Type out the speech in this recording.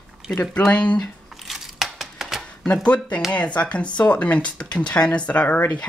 Bit of bling. And the good thing is I can sort them into the containers that I already